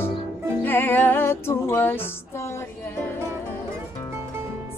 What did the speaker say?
É a tua história.